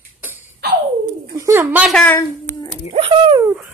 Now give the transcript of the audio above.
Oh! My turn! Woohoo!